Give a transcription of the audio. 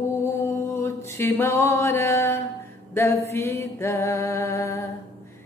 Última hora da vida.